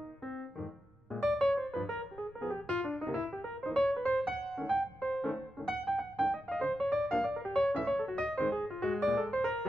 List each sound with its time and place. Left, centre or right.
1.2 s music: centre
2.1 s music: left
4.6 s music: left
5.9 s keyboard: left
6.8 s music: centre
8.6 s music: centre
9.0 s music: centre